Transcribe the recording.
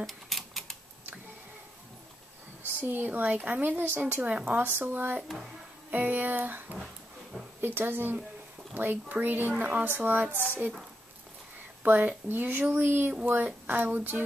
See, like, I made this into an ocelot area. It doesn't like breeding the ocelots, but usually what I will do